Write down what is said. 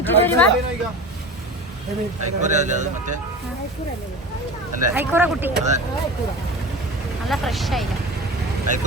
രൂപ. ഐക്കൂറ കുട്ടി. നല്ല ഫ്രഷ് ആയില്ല.